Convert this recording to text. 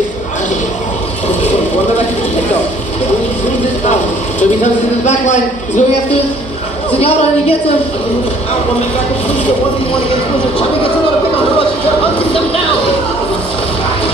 One man back to the pick up. He swings it out. Chubby comes into the back line. He's going after Zenyatta and he gets him. Out, one man back to Wizard, 1v1 against Wizard. Chubby gets another pick on the rush. They're hunting them down.